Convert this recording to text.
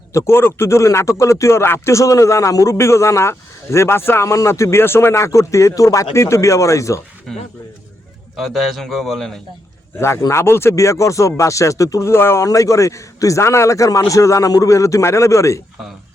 তো করুক, তুই যদি নাটক করলে তুই ওর আত্মীয় স্বজনে জানা, মুরব্বীকে জানা যে বাচ্চা আমার না, তুই বিয়ের সময় না করতি, এই তোর বাচ্চাই তো বিয়া বড়াইছ। হয়তো এরকম কেউ বলে নাই। যাক, না বলছে বিয়ে করছো বা শেষ, তুই তোর যদি অন্যায় করে তুই জানা, এলাকার মানুষের জানা, মুরব্বী হলে তুই মাইরা লাগবি ওরে। হ্যাঁ।